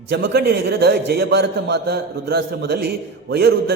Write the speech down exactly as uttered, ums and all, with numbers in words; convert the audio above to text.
ಜಮಖಂಡಿ ನಗರದ ಜಯಭಾರತ ಮಾತಾ ರುದ್ರಾಶ್ರಮದಲ್ಲಿ ವಯೋವೃದ್ಧ.